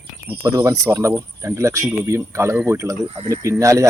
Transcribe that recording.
30 പവൻ സ്വർണവും 2 ലക്ഷം രൂപയും കളവ് പോയിട്ടുള്ളത്. അതിന് പിന്നാലെ.